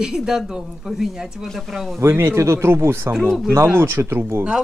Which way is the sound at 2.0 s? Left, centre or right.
Right.